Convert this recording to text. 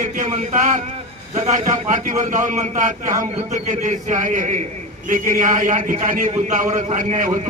नेते म्हणतात, जगाच्या पाठीवर जाऊन म्हणतात की हम बुद्ध के देश से आए हैं, लेकिन या ठिकाणी बुद्धावरच अन्याय होतो.